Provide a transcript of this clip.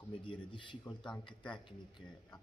Come dire, difficoltà anche tecniche.